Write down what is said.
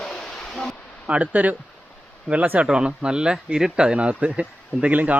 അടുത്തൊരു വെള്ളച്ചാട്ടമാണ്. നല്ല ഇരുട്ടാണ് അതിനകത്ത്, എന്തെങ്കിലും.